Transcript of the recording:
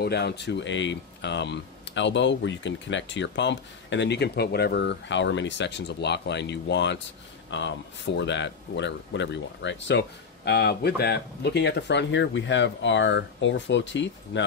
Go down to a elbow where you can connect to your pump, and then you can put whatever, however many sections of Lockline you want for that, whatever you want, right? So with that, looking at the front here, we have our overflow teeth. Now,